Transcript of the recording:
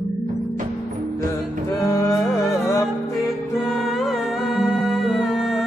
Tetep.